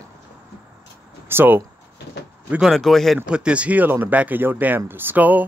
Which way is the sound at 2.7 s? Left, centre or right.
Centre.